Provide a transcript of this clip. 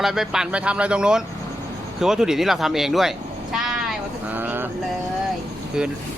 อะไรไปปั่นไปทำอะไรตรงโน้น คือวัตถุดิบที่เราทำเองด้วย ใช่วัตถุดิบเองหมดเลย คือ